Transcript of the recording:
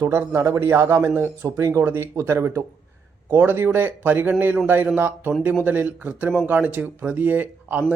തുടർ നടപടിയാകാമെന്ന് സുപ്രീം കോടതി ഉത്തരവിട്ടു. കോടതിയുടെ പരിഗണനയിലുണ്ടായിരുന്ന തൊണ്ടിമുതലിൽ കൃത്രിമം കാണിച്ച് പ്രതിയെ അന്ന്